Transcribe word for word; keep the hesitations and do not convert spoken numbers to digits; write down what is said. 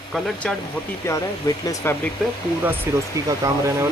Colour chart बहुत ही प्यारा है, वेटलेस फैब्रिक पे पूरा सिरोस्की का काम रहने वाला।